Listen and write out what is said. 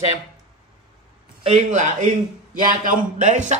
Xem. Yên là yên gia công đế sắt.